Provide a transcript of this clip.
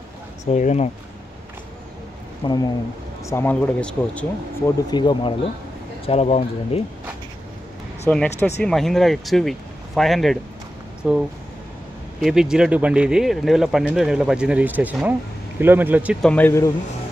So ఏదైనా మనము సామాన్లు కూడా వేసుకోవచ్చు. Ford Figo model చాలా బాగుంది చూడండి. సో నెక్స్ట్ వచ్చి మహీంద్రా XUV 500. So AP 02 బండి ఇది. 2012 2018 రిజిస్ట్రేషను. కిలోమీటర్లు వచ్చి 90,000.